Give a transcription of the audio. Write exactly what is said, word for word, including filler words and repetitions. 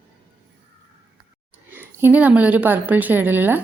ഇനി നമ്മളൊരു പർപ്പിൾ ഷെയ്ഡിലുള്ള